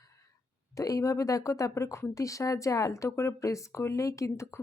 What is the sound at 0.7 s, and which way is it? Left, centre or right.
Speech, left.